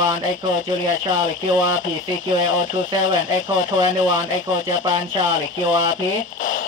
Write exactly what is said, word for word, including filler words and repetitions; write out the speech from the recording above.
Echo Juliet Charlie Q R P C Q A O two seven Echo twenty-one Echo Japan Charlie Q R P.